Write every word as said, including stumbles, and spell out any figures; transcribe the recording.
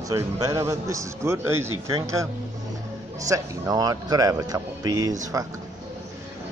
It's even better, but this is good, easy drinker. Saturday night, gotta have a couple of beers, fuck.